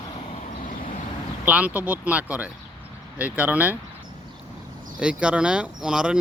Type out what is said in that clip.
ক্লান্ত বোধ না করে, এই কারণে ওনারা।